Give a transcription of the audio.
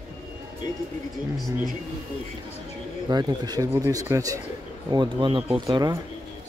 Угу. Ладненько, сейчас буду искать. О, 2 на 1,5.